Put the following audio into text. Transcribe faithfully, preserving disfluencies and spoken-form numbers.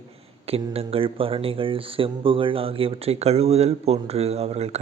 கிண்ணங்கள், பரணிகள், செம்புகள் ஆகியவற்றை கழுவுதல் போன்று அவர்கள்.